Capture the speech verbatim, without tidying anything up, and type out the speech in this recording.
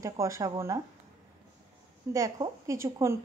এটা কষাবো না। দেখো কিছুক্ষণ।